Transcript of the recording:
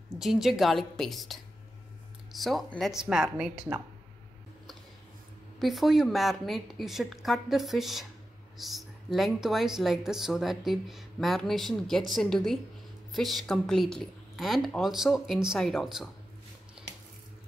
Ginger garlic paste. So let's marinate now. Before you marinate, you should cut the fish lengthwise like this so that the marination gets into the fish completely and also inside also.